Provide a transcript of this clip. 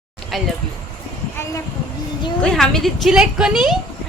I love you. কই হামি দিচ্ছিলে এক্ষুনি?